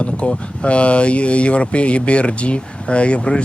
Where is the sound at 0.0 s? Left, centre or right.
Left.